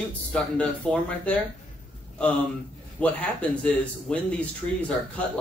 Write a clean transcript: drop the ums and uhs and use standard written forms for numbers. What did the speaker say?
Shoots starting to form right there. What happens is when these trees are cut.